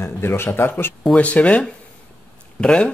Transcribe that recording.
De los atascos. USB, red.